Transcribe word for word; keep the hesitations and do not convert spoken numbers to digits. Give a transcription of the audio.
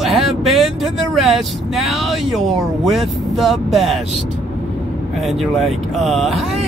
Have been to the rest, now you're with the best. And you're like, uh, hi.